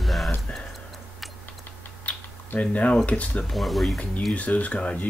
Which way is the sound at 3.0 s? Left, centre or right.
Left.